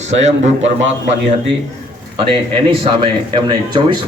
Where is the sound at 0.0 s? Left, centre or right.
Right.